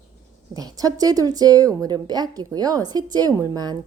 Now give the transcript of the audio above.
네, 첫째, 둘째 우물은 빼앗기고요. 셋째 우물만.